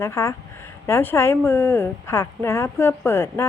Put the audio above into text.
นะคะ แล้วใช้มือผลักนะคะเพื่อเปิดหน้า